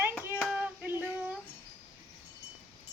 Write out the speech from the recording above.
Thank you पिल्लू.